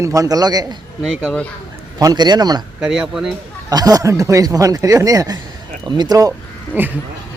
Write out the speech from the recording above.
Phone કરી લો કે? નહીં કરો. ફોન કર્યો ને હમણાં? કરી આપો ને. ડોહીને ફોન કર્યો ને મિત્રો.